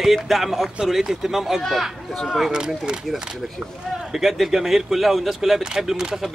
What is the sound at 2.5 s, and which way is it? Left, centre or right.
Speech, centre.